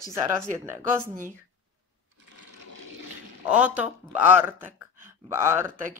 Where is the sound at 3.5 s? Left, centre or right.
Centre.